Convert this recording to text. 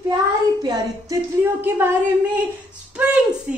प्यारी प्यारी तितलियों के बारे में, स्प्रिंग।